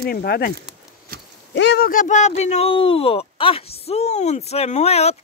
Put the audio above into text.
Vidim badanj. Evo ga babino uvo. Ah, sunce moje,